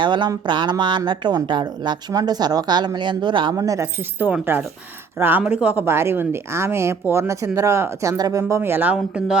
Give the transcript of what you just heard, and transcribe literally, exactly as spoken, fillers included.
కేవలం ప్రాణమా అన్నట్లు ఉంటాడు. లక్ష్మణుడు సర్వకాలములందు రాముడిని రక్షిస్తూ ఉంటాడు. రాముడికి ఒక భార్య ఉంది. ఆమె పూర్ణచంద్ర చంద్రబింబం ఎలా ఉంటుందో.